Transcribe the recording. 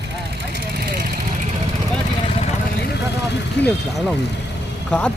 சிவாஜி கணேசன் அவர்களின் கீழே வச்சு அதெல்லாம் ஒன்று காற்று.